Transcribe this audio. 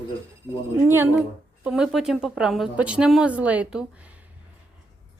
Іванович Ні, ну, поправить. Ми потім поправимо. Ага. Почнемо з лейту.